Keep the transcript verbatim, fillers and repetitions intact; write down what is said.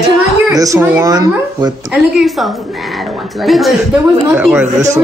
Turn on your, turn This one on your camera with and look at yourself. Nah, I don't want to. Like, Bitch, there was nothing. There Or this.